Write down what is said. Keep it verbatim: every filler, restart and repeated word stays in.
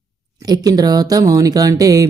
ఎక్కిన తర్వాత మౌనిక అంటే.